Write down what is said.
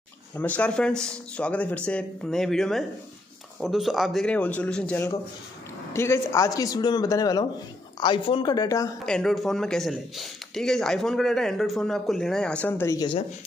नमस्कार फ्रेंड्स, स्वागत है फिर से एक नए वीडियो में। और दोस्तों आप देख रहे हैं all solution channel को। ठीक है, आज की इस वीडियो में बताने वाला हूँ आईफोन का data Android phone में कैसे लें। ठीक है, आईफोन का data Android phone में आपको लेना है आसान तरीके से।